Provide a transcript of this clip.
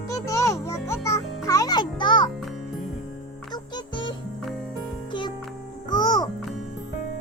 토끼들 여기다 다리가 있어. 토끼들 있고.